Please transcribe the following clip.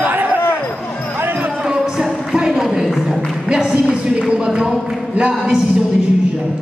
Boxe thaïlandaise. Merci messieurs les combattants. La décision des juges.